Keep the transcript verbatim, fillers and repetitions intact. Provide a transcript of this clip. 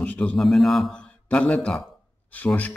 To znamená, tato složka.